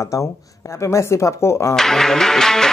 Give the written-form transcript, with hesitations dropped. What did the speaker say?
हूँ। यहाँ पे मैं सिर्फ आपको मैनुअली।